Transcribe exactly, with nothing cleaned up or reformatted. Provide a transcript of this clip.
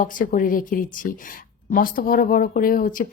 বক্সে করে রেখে দিচ্ছি। মস্ত বড় বড় করে হচ্ছে।